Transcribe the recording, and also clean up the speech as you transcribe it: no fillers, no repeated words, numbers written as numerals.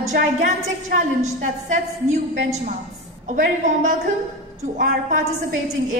A gigantic challenge that sets new benchmarks. A very warm welcome to our participating